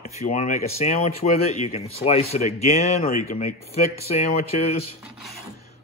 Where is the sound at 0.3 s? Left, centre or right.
Left.